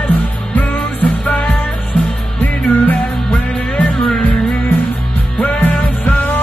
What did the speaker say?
Moves so fast into that wedding ring. Well,